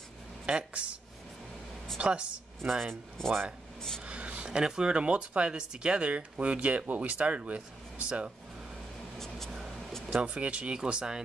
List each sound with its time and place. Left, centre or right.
0.5 s speech: right
2.0 s speech: right
2.6 s speech: centre
2.9 s speech: centre
4.0 s a sound: right
4.5 s speech: centre
9.2 s a sound: centre
10.2 s speech: right